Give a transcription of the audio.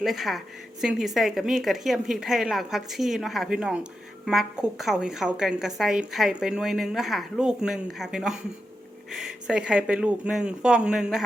เลยค่ะ สิ่งที่ใส่ก็มีกระเทียมพริกไทยรากผักชีเนาะค่ะพี่น้อง หมักคลุกเคล้าให้เข้ากันก็ใส่ไข่ไปหน่วยหนึ่งเนาะค่ะ ลูกหนึ่งค่ะพี่น้อง ใส่ไข่ไปลูกหนึ่งฟองหนึ่งนะคะ